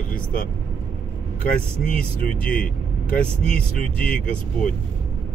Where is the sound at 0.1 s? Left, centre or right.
Left.